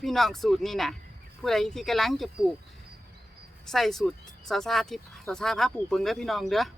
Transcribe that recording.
พี่น้องสูตรนี่นะผู้ใดที่กำลังจะปลูก ใส่สูตรซาซาที่ซาซาพาปลูกเบิ่งเด้อพี่น้องเด้อ